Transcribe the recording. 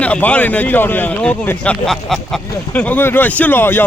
အဘတွေနဲ့ကြောက်နေရတယ်။ ဟုတ်ကဲ့တော့ရှစ်လောရောက်။